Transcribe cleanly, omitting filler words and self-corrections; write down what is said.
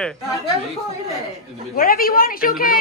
Wherever you want, it's your cake.